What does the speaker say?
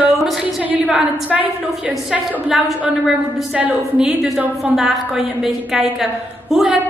Misschien zijn jullie wel aan het twijfelen of je een setje op Lounge Underwear moet bestellen of niet. Dus dan vandaag kan je een beetje kijken hoe het